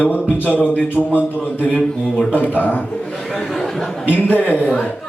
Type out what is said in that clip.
ದೆವ್ವದ ಪಿಕ್ಚರ್ ಅಂತೀವಿ, ಚೂಮಂತರು ಅಂತೀವಿ, ಒಟ್ಟಂತ ಹಿಂದೆ.